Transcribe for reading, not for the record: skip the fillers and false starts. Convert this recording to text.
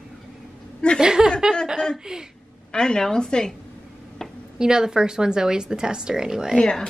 I don't know, we'll see. You know the first one's always the tester anyway. Yeah.